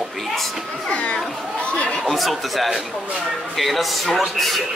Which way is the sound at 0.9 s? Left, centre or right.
Left.